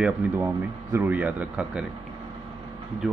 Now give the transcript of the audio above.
अपनी दुआओं में ज़रूर याद रखा करें। जो।